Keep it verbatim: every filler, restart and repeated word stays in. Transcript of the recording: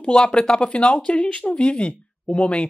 Pular para a etapa final que a gente não vive o momento.